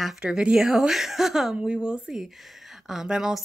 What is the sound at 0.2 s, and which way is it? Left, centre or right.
Speech, centre.